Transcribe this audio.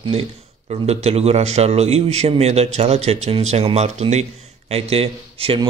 రెండు తెలుగు రాష్ట్రాల్లో ఈ విషయం మీద చాలా చర్చనీయాంశంగా మారుతుంది. అయితే షణ్ముఖ.